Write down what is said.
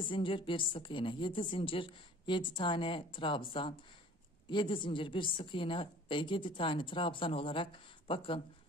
Zincir, bir sık iğne, 7 zincir, 7 tane trabzan, 7 zincir, bir sık iğne, 7 tane trabzan olarak bakın.